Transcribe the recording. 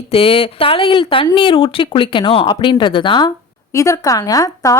தலையில் தண்ணீர் ஊற்றி குளிக்கணும் அப்படின்றது தான் இதற்கான.